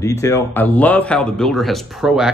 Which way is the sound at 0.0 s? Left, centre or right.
Centre.